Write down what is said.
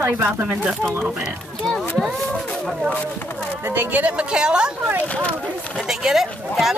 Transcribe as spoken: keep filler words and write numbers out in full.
Tell you about them in just a little bit. Did they get it, Michaela? Did they get it? Gabby?